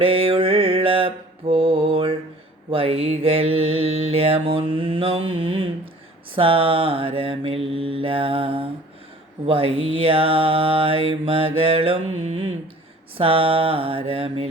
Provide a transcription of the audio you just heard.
കൂടെയുള്ളപ്പോൾ വൈകല്യമൊന്നും സാരമില്ല, വയ്യായ്മകളും സാരമില്ല.